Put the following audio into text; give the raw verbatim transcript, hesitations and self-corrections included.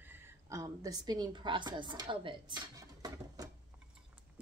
um, the spinning process of it.